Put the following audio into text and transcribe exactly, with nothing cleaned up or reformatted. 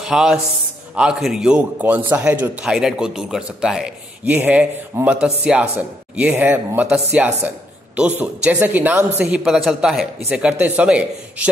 खास आखिर योग कौन सा है जो थायराइड को दूर कर सकता है? ये है मत्स्यासन। ये है मत्स्यासन। दोस्तों, जैसा कि नाम से ही पता चलता है, इसे करते समय।